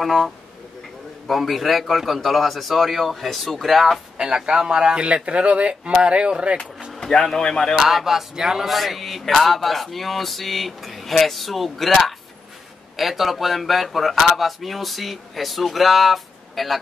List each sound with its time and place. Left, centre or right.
0.0 s male singing: centre
1.3 s male singing: centre
4.5 s speech: right
7.0 s speech: centre
7.7 s speech: centre
8.6 s male singing: centre
12.9 s male singing: centre